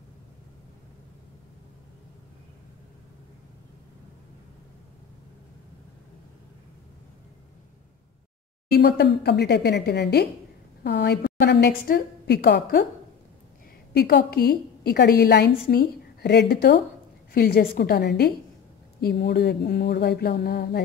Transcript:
ఈ మొత్తం కంప్లీట్ అయిపోయినట్టేనండి. ఇప్పుడు మనం నెక్స్ట్ పీకాక్కి ఇక్కడ ఈ లైన్స్ని రెడ్తో ఫిల్ చేసుకుంటానండి. ఈ మూడు వైపులా ఉన్న.